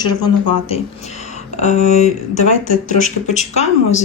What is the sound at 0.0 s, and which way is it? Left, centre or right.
Speech, centre.